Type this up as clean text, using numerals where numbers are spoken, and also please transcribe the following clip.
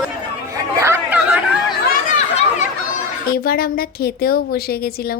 এবার আমরা খেতেও বসে গেছিলাম।